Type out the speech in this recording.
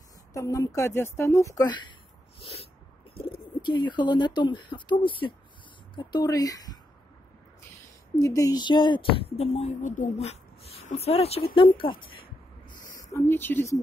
Там на МКАДе остановка. Я ехала на том автобусе, который не доезжает до моего дома. Он сворачивает на МКАД, а мне через